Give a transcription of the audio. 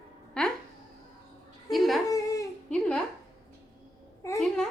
ಹಾಂ, ಇಲ್ಲ ಇಲ್ಲ ಇಲ್ಲ.